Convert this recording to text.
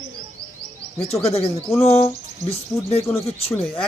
নিজ চোখে দেখেছেন, কোনো ডিসপুট নেই, কোনো কিচ্ছু নেই।